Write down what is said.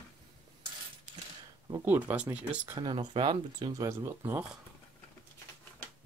Aber gut, was nicht ist, kann ja noch werden, beziehungsweise wird noch.